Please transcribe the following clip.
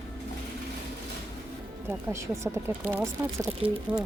Так, а що це таке класне? Це такий